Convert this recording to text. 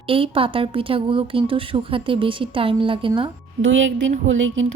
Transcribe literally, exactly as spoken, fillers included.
এই পাতার পিঠাগুলো কিন্তু শুকাতে বেশি টাইম লাগে না, দুই একদিন হলেই কিন্তু।